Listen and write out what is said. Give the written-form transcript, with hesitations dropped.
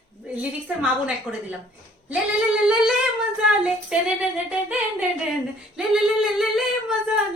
লিরিক্সের মা বোন এক করে দিলাম। লে লে লে লে লে লে মজা লে, লে লে লে লে লে লে লে লে লে লে লে লে লে মজা।